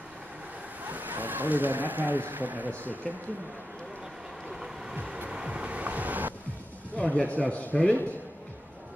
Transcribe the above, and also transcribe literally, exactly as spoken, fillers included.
Von Oliver Mattheis vom R S C Kempten. So, und jetzt das Feld.